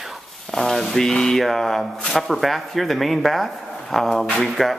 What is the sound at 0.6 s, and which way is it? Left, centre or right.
Speech, centre.